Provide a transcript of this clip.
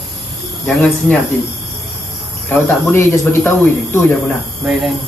Jangan senyap, Tik. Kalau tak boleh, just bagi tahu je. Itu je aku nak. Baik, Lan.